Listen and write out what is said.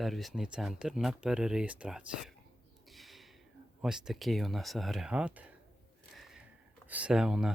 Сервісний центр на перереєстрацію. Ось такий у нас агрегат. Все у нас.